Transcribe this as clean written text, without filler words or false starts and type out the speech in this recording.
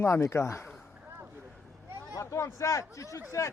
Динаміка. Платон, сядь, чуть-чуть сядь.